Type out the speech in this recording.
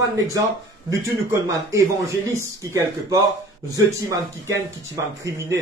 Enn lexanp, nou tou nou konn bann evanzelis ki kelkepar, zot ti bann kikenn ki ti bann kriminel.